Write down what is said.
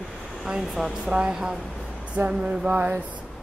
Einfahrt frei haben, Semmelweis.